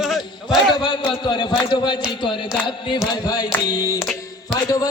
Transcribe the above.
Phaido bhai kotore, phaido bhai ji kore, dakti phai phai di. Phaido bhai.